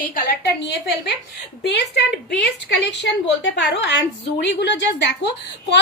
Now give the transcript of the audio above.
এই কালারটা নিয়ে ফেলবে। Best and best collection বলতে পারো। অ্যান্ড জরিগুলো জাস্ট দেখো।